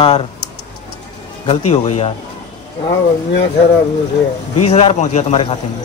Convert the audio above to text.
यार गलती हो गई यार। हाँ, 20,000 पहुंच गया तुम्हारे खाते में।